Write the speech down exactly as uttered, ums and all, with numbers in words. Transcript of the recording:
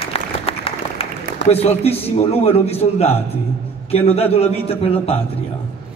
Questo altissimo numero di soldati che hanno dato la vita per la patria.